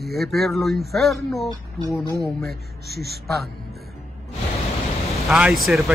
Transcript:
E per lo inferno tuo nome si spande. Ahi, serva.